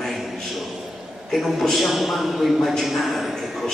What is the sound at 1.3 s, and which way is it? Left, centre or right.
A man's voice, centre.